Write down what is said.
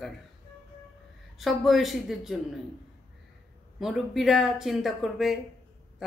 সব বয়সীদের জন্যই। মুরব্বীরা চিন্তা করবে।